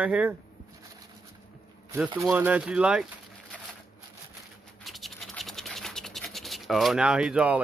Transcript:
Right here. Is this the one that you like? Oh, now he's all